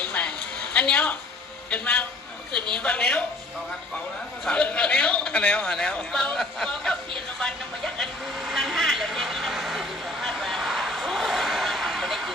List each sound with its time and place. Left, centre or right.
0.2 s a sound: centre
0.7 s a woman's voice: centre
4.4 s a man's voice: centre
7.3 s vehicle: centre